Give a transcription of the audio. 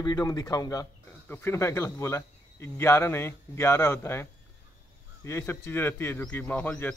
Video में दिखाऊंगा। तो फिर मैं गलत बोला, 11 नहीं 11 होता है। यही सब चीज़ें रहती है जो कि माहौल जैसे।